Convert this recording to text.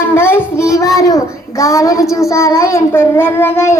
శ్రీవారు గారెలు చూసారా ఎంత ఎర్రెర్రగా.